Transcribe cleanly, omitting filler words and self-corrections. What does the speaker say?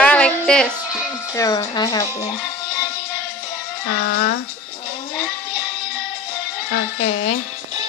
Like this. Sure, I help you. Okay.